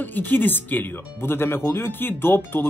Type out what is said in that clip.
İki disk geliyor. Bu da demek oluyor ki dop dolu.